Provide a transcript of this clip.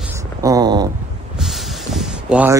와.